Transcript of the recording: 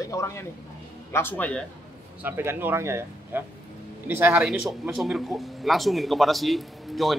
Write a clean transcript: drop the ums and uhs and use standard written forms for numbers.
Ini orangnya nih, langsung aja ya. Sampaikan ini orangnya ya. Ini saya hari ini mensomir langsung ini kepada si Join.